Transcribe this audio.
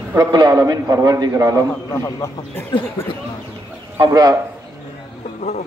রব্বুল আলামিন পরওয়ারদিগার আলম, আমরা।